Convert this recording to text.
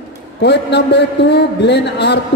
Court number 2, Glenn Arthur.